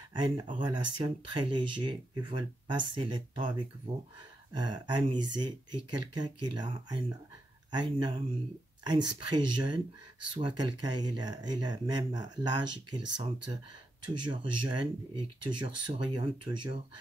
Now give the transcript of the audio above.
Une relation très légère, ils veulent passer le temps avec vous, amuser, et quelqu'un qui a un esprit jeune, soit quelqu'un il a même l'âge qu'il sent toujours jeune et toujours souriant, toujours.